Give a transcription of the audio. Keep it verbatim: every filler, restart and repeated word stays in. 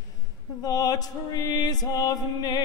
The trees of nature.